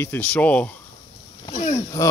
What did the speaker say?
Ethan Scholl.